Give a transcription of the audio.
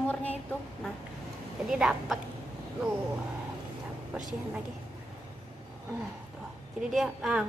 Jamurnya itu. Nah, jadi dapat tuh, kita bersihin lagi. Tuh. Jadi dia